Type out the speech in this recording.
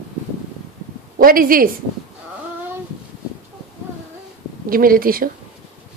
What is this? Give me the tissue.